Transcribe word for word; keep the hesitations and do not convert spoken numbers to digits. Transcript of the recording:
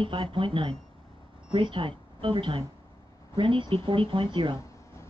Five point nine. Race tied. Overtime. Randy speed forty point zero.